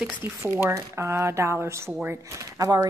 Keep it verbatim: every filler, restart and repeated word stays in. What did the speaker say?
sixty-four dollars for it. I've already